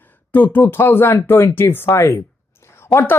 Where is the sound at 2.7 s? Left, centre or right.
Left.